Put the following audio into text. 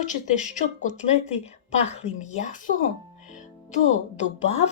Хочете, щоб котлети пахли м'ясом, то добавте.